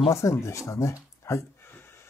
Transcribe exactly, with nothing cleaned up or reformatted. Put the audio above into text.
ませんでしたね。はい。